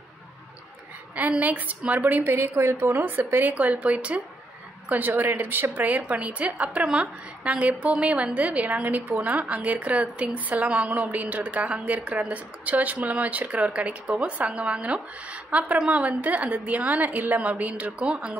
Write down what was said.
And next மறுபடியும் பெரிய கோயில் போகணும். ஸோ பெரிய கோயில் போயிட்டு கொஞ்சம் ஒரு 2 நிமிஷம் ப்ரேயர் பண்ணிவிட்டு அப்புறமா நாங்கள் எப்போவுமே வந்து வேளாங்கண்ணி போனால் அங்கே இருக்கிற திங்ஸ் எல்லாம் வாங்கணும் அப்படின்றதுக்காக அங்கே இருக்கிற அந்த சர்ச் மூலமாக வச்சுருக்கிற ஒரு கடைக்கு போவோம். ஸோ அங்கே வாங்கினோம். அப்புறமா வந்து அந்த தியான இல்லம் அப்படின்னு இருக்கும். அங்கே.